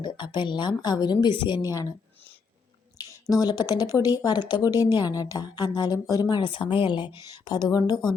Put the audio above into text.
അപ്പോൾ എല്ലാം അവരും ബിസി തന്നെയാണ്. നൂലപ്പത്തിന്റെ പൊടി വറുത്ത പൊടി തന്നെയാണ് കേട്ടോ. എന്നാലും ഒരു മഴ സമയമല്ലേ, അപ്പം അതുകൊണ്ട്.